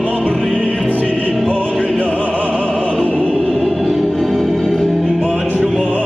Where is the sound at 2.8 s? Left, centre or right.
Right.